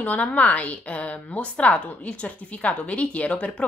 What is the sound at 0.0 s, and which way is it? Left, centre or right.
A woman's voice, left.